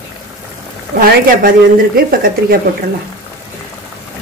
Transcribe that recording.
வாழைக்காய் பாதி வந்திருக்கு. இப்போ கத்திரிக்காய் போட்டுடலாம்.